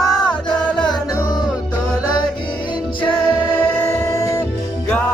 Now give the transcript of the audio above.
బాధలను తొలగించే.